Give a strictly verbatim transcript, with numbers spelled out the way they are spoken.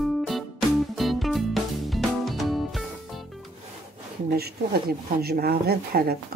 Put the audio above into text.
كما شفتوا غادي نبقى نجمعها غير بحال هكا.